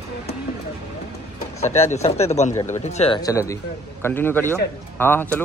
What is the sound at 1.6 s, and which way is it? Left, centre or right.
A man's voice, centre.